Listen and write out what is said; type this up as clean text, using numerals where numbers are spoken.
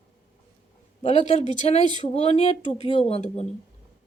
বলো তোর বিছানায় শুবো নি আর টুপিও বাঁধবো নি।